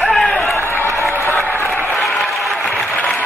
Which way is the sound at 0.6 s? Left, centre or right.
Left.